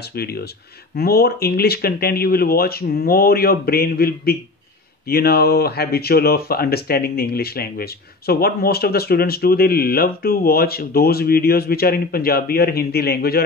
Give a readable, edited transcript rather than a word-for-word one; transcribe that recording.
Videos. More English content you will watch, more your brain will be habitual of understanding the English language. So what most of the students do, they love to watch those videos which are in Punjabi or Hindi language or